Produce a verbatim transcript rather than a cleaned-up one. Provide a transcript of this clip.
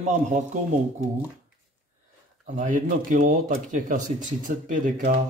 Mám hladkou mouku a na jedno kilo tak těch asi třicet pět deka.